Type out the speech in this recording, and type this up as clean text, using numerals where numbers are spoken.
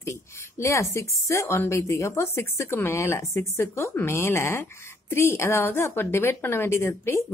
3 இல்லையா? 6 1 by 3. அப்போ 6க்கு மேலே 3, அதாவது அப்போ டிவைட் பண்ண வேண்டியது எப்படி?